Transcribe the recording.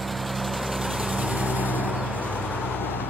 (no speech)